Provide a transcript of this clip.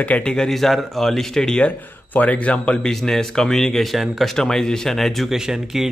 The categories are listed here. For example, business, communication, customization, education, kid.